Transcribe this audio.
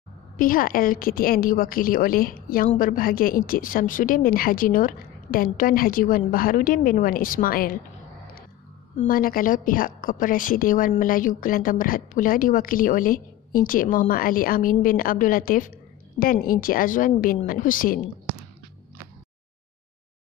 Pihak LKTN diwakili oleh Yang Berbahagia Encik Samsudin bin Haji Nur dan Tuan Haji Wan Baharudin bin Wan Ismail. Manakala pihak Koperasi Dewan Melayu Kelantan Berhad pula diwakili oleh Encik Muhammad Ali Amin bin Abdul Latif dan Encik Azwan bin Mat Husin.